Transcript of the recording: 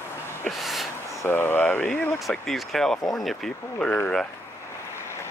So, I mean, it looks like these California people are